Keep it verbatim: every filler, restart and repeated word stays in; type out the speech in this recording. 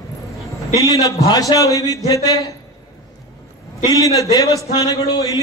ಇಲ್ಲಿನ ಭಾಷಾ ವೈವಿಧ್ಯತೆ, ಇಲ್ಲಿನ ದೇವಸ್ಥಾನಗಳು, ಇಲ್ಲಿ.